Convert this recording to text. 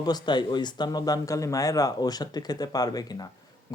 অবস্থায় ওই স্তন্যদানকালী মায়েরা ঔষধটি খেতে পারবে কিনা?